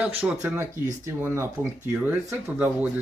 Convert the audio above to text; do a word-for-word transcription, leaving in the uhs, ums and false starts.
Якщо це на кисті, вона пунктирується, туди вводиться.